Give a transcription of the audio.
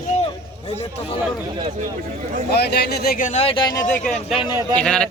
ডাইনে দেখেন, ওই ডাইনে দেখেন, ডাইনে। এখানে।